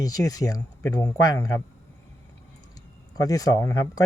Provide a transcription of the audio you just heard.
มีชื่อเสียงเป็นวงกว้างนะครับ ข้อที่2นะครับก็